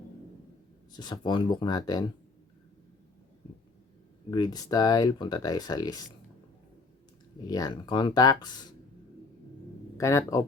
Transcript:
So, sa phone book natin, grid style, punta tayo sa list. Yan, contacts. Cannot